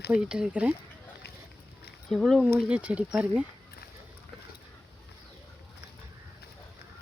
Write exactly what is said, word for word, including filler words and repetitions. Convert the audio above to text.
போயிட்டு இருக்கிறேன். எவ்வளோ மூலிகை செடி பாருங்கள்.